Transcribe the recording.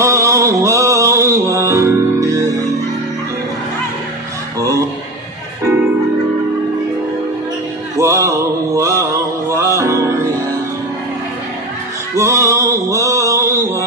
Oh, yeah. Oh. Whoa, whoa, whoa, yeah. Whoa, whoa, whoa.